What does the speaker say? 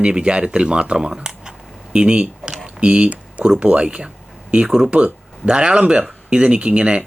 വിചാരത്തിൽ മാത്രമാണ്. ഇനി ഈ കുറിപ്പ് വായിക്കാം. ഈ കുറിപ്പ് ധാരാളം പേർ ഇതെനിക്കിങ്ങനെ